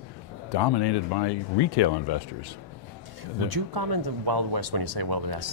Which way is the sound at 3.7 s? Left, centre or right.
Right.